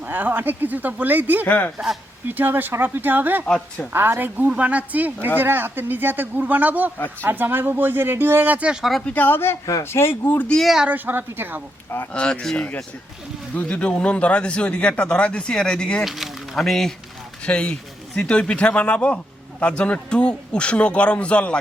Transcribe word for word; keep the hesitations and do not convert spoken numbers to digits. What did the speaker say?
অনেক কিছু তো বলেই দিই। হ্যাঁ। তা পিঠে হবে, সরা পিঠে হবে। আচ্ছা। আর এই গুড় বানাচ্ছি, নিজেরা হাতে নিজে হাতে গুড় বানাবো। আচ্ছা। আর জামাইবাবু ওই যে রেডি হয়ে গেছে, সরা পিঠা হবে, হ্যাঁ। সেই গুড় দিয়ে আর ওই সরা পিঠে খাবো। আচ্ছা, ঠিক আছে। দুই দুটো উনুন ধরা দিছি, ওইদিকে একটা ধরা দিছি, আর এদিকে আমি সেই চিতই পিঠা বানাবো, তার জন্য একটু উষ্ণ গরম জল লাগে।